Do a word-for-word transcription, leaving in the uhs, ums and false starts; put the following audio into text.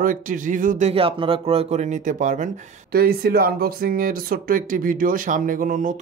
একটি রিভিউ দেখে আপনারা ক্রয় করে নিতে পারবেন। তো এই ছিল আনবক্সিংয়ের ছোট্ট একটি ভিডিও। সামনে কোনো নতুন।